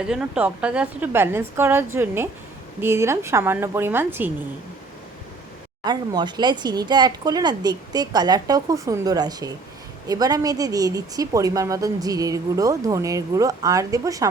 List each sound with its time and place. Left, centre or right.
0.0 s a woman's voice: centre
5.8 s a woman's voice: centre